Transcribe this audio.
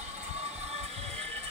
(no speech)